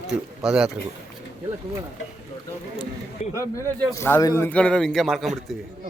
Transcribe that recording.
ಪಾದಯಾತ್ರೆಗೂ ನಾವಿಲ್ಲಿ ನಿಂತ್ಕೊಂಡಿರೋ ಹಿಂಗೆ ಮಾಡ್ಕೊಂಡ್ಬಿಡ್ತೀವಿ.